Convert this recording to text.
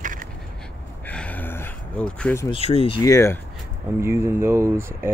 Those Christmas trees, yeah, I'm using those